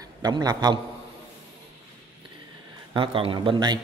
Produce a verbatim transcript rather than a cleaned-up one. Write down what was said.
Đóng la phong. Đó, còn bên đây.